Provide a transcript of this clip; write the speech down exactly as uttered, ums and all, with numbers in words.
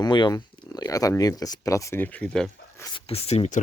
No ja tam nigdy z pracy nie przyjdę z pustymi.